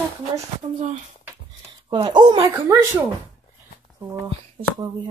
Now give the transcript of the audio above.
That commercial comes on, go like, oh, my commercial. So, well, this is what we have.